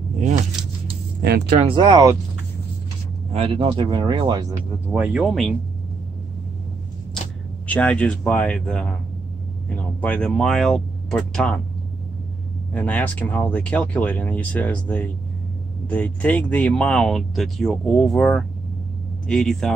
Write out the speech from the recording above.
Yeah, and it turns out, I did not even realize that Wyoming charges by the, you know, by the mile per ton. And I asked him how they calculate, and he says they take the amount that you're over 80,000.